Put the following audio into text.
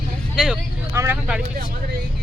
যাই হোক, আমরা এখন বাড়ি ফিরছি।